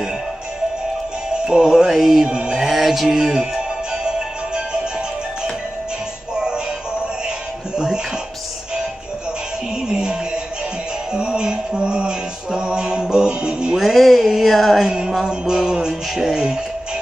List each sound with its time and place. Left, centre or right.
1.4 s music: centre
2.2 s mantra: centre
2.7 s music: centre
6.3 s music: centre
9.8 s music: centre
11.1 s a sound: centre
12.4 s music: centre
13.7 s a sound: centre
14.8 s music: centre